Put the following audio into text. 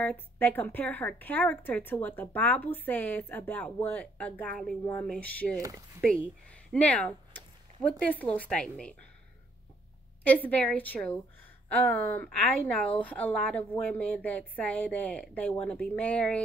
They compare her character to what the Bible says about what a godly woman should be. Now, with this little statement, it's very true. I know a lot of women that say that they want to be married.